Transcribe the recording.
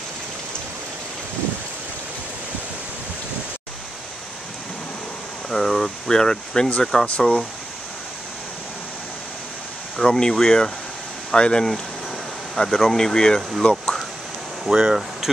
We are at Windsor Castle, Romney Weir Island, at the Romney Weir Lock, where two